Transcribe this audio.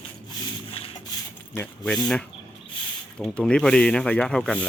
เนี่ยเว้นนะ ตรงนี้พอดีนะระยะเท่ากันแหละ